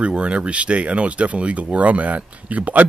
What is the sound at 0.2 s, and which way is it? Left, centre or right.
Speech, right.